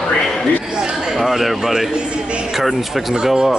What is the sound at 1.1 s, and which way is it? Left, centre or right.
Speech, centre.